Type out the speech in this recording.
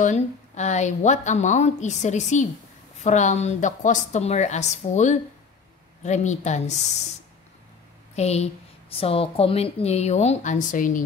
Ay what amount is received from the customer as full remittance? Okay, so comment nyo yung answer ninyo.